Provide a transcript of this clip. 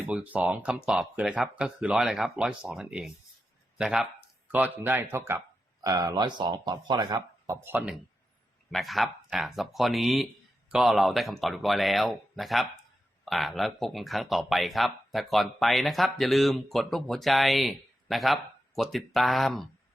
บวก12คำตอบคืออะไรครับ ก็คือ100อะไรครับ102นั่นเอง นะครับ ก็จึงได้เท่ากับ102ตอบข้ออะไรครับ ตอบข้อ1นะครับสำหรับข้อนี้ก็เราได้คำตอบเรียบร้อยแล้วนะครับ แล้วพบกันครั้งต่อไปครับ แต่ก่อนไปนะครับ อย่าลืมกดรูปหัวใจ นะครับ กดติดตาม